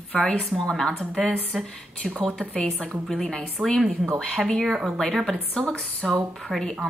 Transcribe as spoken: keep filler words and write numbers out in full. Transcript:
Very small amount of this to coat the face like really nicely. You can go heavier or lighter, but it still looks so pretty on.